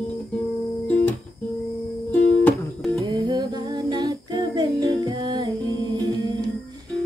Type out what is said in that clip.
यहोवा नाक बेलगाए।